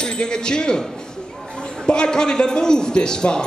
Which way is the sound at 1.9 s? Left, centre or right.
Centre.